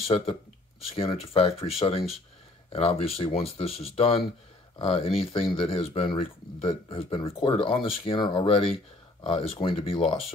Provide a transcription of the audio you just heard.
Set the scanner to factory settings, and obviously once this is done, anything that has been recorded on the scanner already is going to be lost.